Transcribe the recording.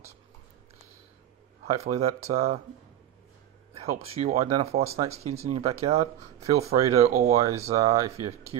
Hopefully that helps you identify snakeskins in your backyard. Feel free to always, if you're curious,